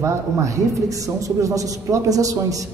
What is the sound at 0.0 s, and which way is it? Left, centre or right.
A man's voice, right.